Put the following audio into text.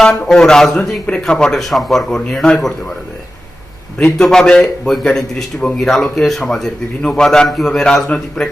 ও রাজনৈতিক প্রেক্ষাপটের সম্পর্ক নির্ণয় করতে পারবে। বৃত্ত পাবে বৈজ্ঞানিক দৃষ্টিভঙ্গির আলোকে সমাজের বিভিন্ন উপাদান কিভাবে রাজনৈতিক।